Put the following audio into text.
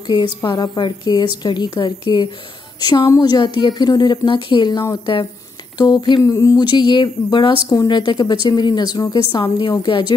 के सपारा पढ़ के स्टडी करके शाम हो जाती है, फिर उन्हें अपना खेलना होता है। तो फिर मुझे ये बड़ा सुकून रहता है कि बच्चे मेरी नज़रों के सामने हो। गैजेट।